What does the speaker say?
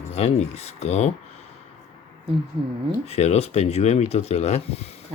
Na nisko. Się rozpędziłem i to tyle.